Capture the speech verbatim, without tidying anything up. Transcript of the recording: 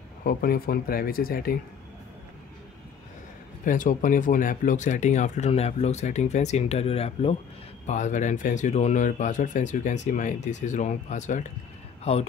Open your phone privacy setting. Friends, open your phone app lock setting. After on app lock setting, friends, enter your app lock password. And friends, you don't know your password, friends, you can see my this is wrong password. How to